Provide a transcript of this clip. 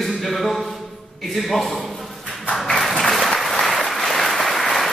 Isn't difficult, it's impossible.